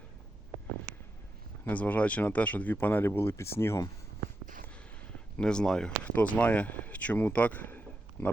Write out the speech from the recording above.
Незважаючи на те, що дві панелі були під снігом. Не знаю, хто знає, чому так.